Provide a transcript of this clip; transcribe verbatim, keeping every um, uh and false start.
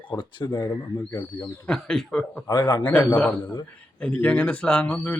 കുറച്ച് നേരം ഒന്ന് കേൾപ്പിക്കാൻ പറ്റും? അയ്യോ. അതായത് അങ്ങനെയല്ല പറഞ്ഞത്. എനിക്കങ്ങനെ സ്ലാങ് ഒന്നും.